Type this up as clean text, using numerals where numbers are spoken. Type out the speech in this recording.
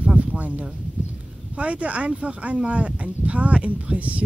Freunde, heute einfach einmal ein paar Impressionen.